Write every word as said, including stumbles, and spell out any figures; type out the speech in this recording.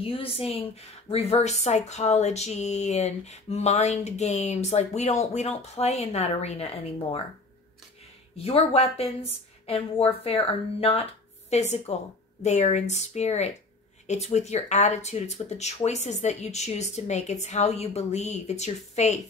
Using reverse psychology and mind games. Like we don't, we don't play in that arena anymore. Your weapons and warfare are not physical. They are in spirit. It's with your attitude. It's with the choices that you choose to make. It's how you believe. It's your faith.